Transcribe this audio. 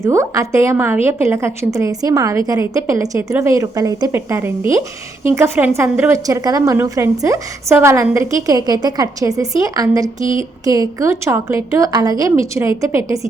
అత్తయ్య మావయ్య పిల్లకి అక్షింతలు వేసి మావయ్య గారు అయితే పిల్ల చేతిలో 1000 రూపాయలు అయితే పెట్టారండి. ఇంకా ఫ్రెండ్స్ అందరూ వచ్చారు కదా, మను ఫ్రెండ్స్. సో వాళ్ళందరికీ కేక్ అయితే కట్ చేసేసి అందరికీ కేక్, చాక్లెట్ అలాగే మిక్చర్ అయితే పెట్టేసి.